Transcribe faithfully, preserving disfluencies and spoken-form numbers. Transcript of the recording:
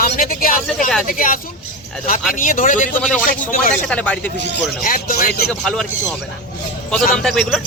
সামনে থেকে আসুন, সামনে থেকে আসবে। থেকে আসুন, একদম। আর হাতে নিয়ে ধরে দেখুন, জিনিসটা যদি তোমাদের অনেক সময় থাকে বুঝতে পারবেন। তাহলে বাড়িতে ভিজিট করে নাও, মানে এর একদম, একদম। থেকে ভালো আর কিছু হবে না। কত দাম থাকবে এগুলোর?